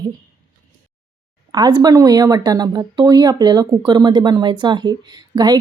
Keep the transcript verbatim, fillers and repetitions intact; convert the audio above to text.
आज बनवूया वाटाणा भात, तोही आपल्याला कुकरमध्ये बनवायचा आहे. घाई.